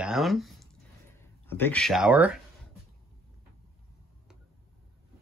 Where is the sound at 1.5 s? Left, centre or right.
Centre.